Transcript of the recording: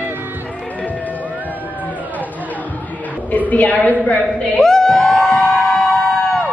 It's Ciara's birthday.